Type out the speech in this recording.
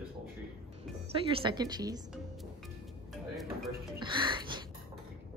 This whole sheet. Is that your second cheese? I think my first cheese.